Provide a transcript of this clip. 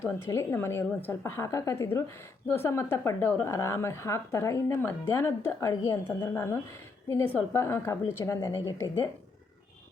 ಅಂಥೇಳಿ ನಮ್ಮ ಮನೆಯವರು ಒಂದು ಸ್ವಲ್ಪ ಹಾಕಾಕತ್ತಿದ್ರು. ದೋಸೆ ಮತ್ತು ಪಡ್ಡು ಅವರು ಆರಾಮಾಗಿ ಹಾಕ್ತಾರೆ. ಇನ್ನು ಮಧ್ಯಾಹ್ನದ ಅಡುಗೆ ಅಂತಂದ್ರೆ ನಾನು ನಿನ್ನೆ ಸ್ವಲ್ಪ ಕಾಬೂಲಿ ಚನ್ನ ನೆನೆಗಿಟ್ಟಿದ್ದೆ.